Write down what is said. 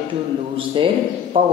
To lose their power.